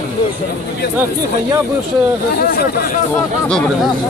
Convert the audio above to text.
Так, тихо, я бывший офицер. О, добрий день.